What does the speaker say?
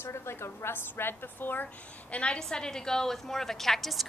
Sort of like a rust red before, and I decided to go with more of a cactus.